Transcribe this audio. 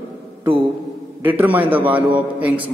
To determine the value of Young's.